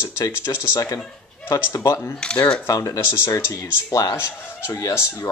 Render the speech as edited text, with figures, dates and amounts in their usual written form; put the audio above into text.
It takes just a second. Touch the button. There it found it necessary to use flash. So yes, you